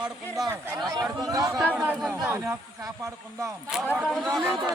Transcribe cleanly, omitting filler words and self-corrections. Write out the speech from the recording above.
కాపాడుకుందాం, పని హక్కు కాపాడుకుందాం.